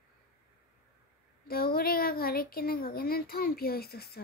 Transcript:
너구리가 가리키는 가게는 텅 비어 있었어요.